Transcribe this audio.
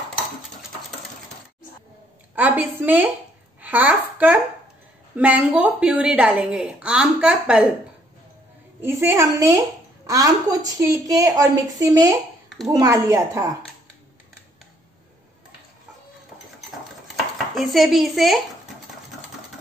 अब इसमें half cup mango puree डालेंगे, आम का पल्प। इसे हमने आम को छील के और मिक्सी में घुमा लिया था। इसे भी इसे।